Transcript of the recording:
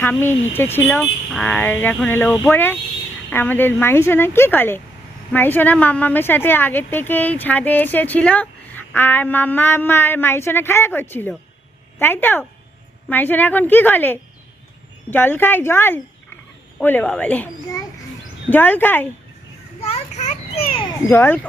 আমি নিচে ছিল আর এখন এলো ওপরে। আর আমাদের মাহিসোনা কি করে? মাহিসোনা মাম্মামের সাথে আগের থেকেই ছাদে এসেছিল, আর মাম্মা আর মাহিসোনা খেলা করছিল, তাই তো? মাহিসোনা এখন কি করে? জল খায়, জল। ওলে বাবালে, জল খায়, জল।